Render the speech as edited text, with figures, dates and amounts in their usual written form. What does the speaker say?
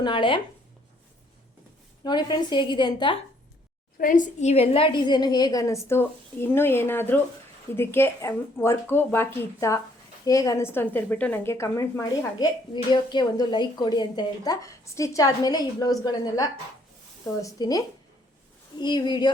ನಾಳೆ. ನೋಡಿ ಫ್ರೆಂಡ್ಸ್, ಹೇಗಿದೆ ಅಂತ. ಫ್ರೆಂಡ್ಸ್, ಇವೆಲ್ಲ ಡಿಸೈನು ಹೇಗೆ ಅನ್ನಿಸ್ತು? ಇನ್ನೂ ಏನಾದರೂ ಇದಕ್ಕೆ ವರ್ಕು ಬಾಕಿ ಇತ್ತಾ? ಹೇಗೆ ಅನ್ನಿಸ್ತು ಅಂತೇಳ್ಬಿಟ್ಟು ನನಗೆ ಕಮೆಂಟ್ ಮಾಡಿ. ಹಾಗೆ ವಿಡಿಯೋಕ್ಕೆ ಒಂದು ಲೈಕ್ ಕೊಡಿ ಅಂತ ಹೇಳ್ತಾ, ಸ್ಟಿಚ್ ಆದಮೇಲೆ ಈ ಬ್ಲೌಸ್ಗಳನ್ನೆಲ್ಲ ತೋರಿಸ್ತೀನಿ. ಈ ವಿಡಿಯೋ.